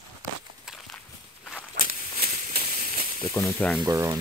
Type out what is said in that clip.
Take on the time go round.